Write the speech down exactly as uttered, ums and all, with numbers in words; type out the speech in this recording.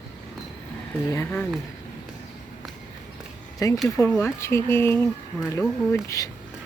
Ayan. Thank you for watching, mga lods.